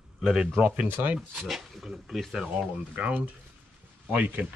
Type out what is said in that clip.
Let it drop inside. So I'm going to place that all on the ground, or you can